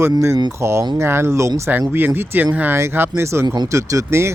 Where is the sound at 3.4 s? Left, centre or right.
Right.